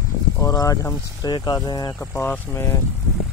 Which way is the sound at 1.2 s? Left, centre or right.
Left.